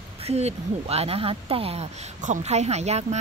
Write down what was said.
พืชหัวนะคะ แต่ของไทยหายากมาก